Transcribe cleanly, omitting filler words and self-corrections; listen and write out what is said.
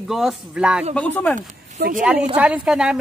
Ghost Vlog. Magunsa man. Sige, ali, i-challenge ka namin.